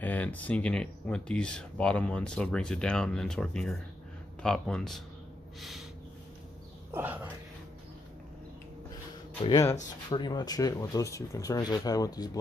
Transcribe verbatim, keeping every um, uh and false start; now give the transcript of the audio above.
And sinking it with these bottom ones so it brings it down, and then torquing your top ones. But yeah, that's pretty much it with those two concerns I've had with these.